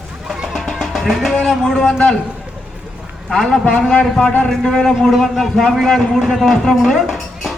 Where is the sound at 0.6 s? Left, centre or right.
Centre.